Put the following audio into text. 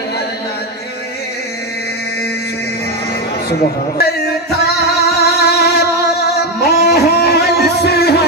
सुभान। था माहौल।